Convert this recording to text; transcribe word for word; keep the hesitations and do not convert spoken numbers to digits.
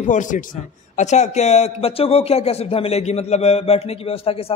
Four seats हैं। अच्छा, क्या बच्चों को क्या क्या सुविधा मिलेगी, मतलब बैठने की व्यवस्था के साथ?